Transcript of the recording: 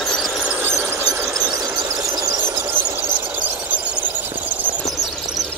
(no speech)